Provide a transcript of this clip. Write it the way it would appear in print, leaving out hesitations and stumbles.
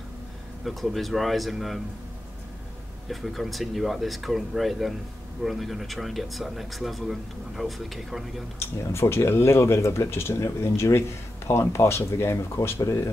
The club is rising. If we continue at this current rate, then we're only going to try and get to that next level and hopefully kick on again. Yeah, unfortunately, a little bit of a blip just in it with injury, part and parcel of the game, of course, but